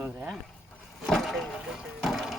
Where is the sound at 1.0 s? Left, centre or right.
Centre.